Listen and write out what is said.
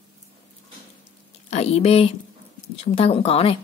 Ở ý B chúng ta cũng có này.